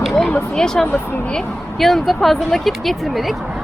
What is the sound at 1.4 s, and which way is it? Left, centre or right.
Speech, centre.